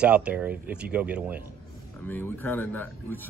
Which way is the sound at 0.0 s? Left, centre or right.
Centre.